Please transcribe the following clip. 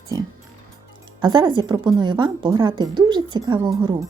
А зараз я пропоную вам пограти в дуже цікаву гру.